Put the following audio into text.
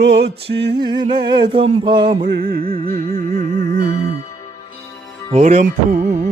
지내던 밤을 어렴풋.